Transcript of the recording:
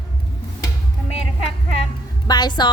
เขมรคักคัก บ่าย